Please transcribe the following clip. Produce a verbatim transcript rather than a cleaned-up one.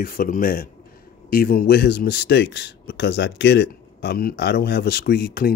For the man, even with his mistakes, because I get it. I'm I don't have a squeaky clean.